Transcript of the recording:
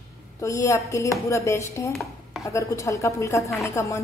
तो ये आपके लिए पूरा बेस्ट है। अगर कुछ हल्का फुल्का खाने का मन।